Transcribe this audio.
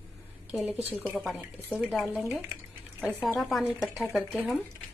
केले के छिलकों का पानी, इसे भी डाल लेंगे और सारा पानी इकट्ठा करके हम।